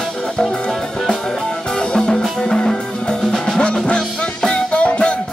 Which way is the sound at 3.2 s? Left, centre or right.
Centre.